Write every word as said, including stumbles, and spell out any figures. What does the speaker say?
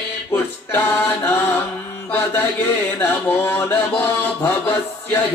पुष्टानां पतये नमो नमो भवस्य।